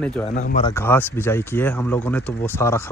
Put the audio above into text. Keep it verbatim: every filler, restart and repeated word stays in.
ने जो है ना हमारा घास बिजाई की है हम लोगों ने, तो वो सारा।